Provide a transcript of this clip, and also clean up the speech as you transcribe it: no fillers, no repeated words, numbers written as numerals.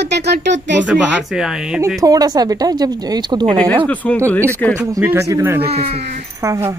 बोलते बाहर से आए हैं। नहीं, थोड़ा सा बेटा, जब इसको धोना है ना इसको सूंघ तो इसको मीठा कितना है देखे। हाँ।